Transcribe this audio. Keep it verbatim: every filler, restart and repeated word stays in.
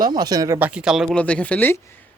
আসেন, এটা বাকি কালারগুলো দেখে ফেলি।